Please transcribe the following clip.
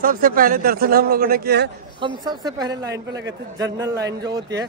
सबसे पहले दर्शन हम लोगों ने किए हैं। हम सबसे पहले लाइन पे लगे थे, जनरल लाइन जो होती है।